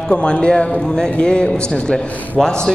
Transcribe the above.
को मान लिया मैं ये उसने उसके वास्तविक।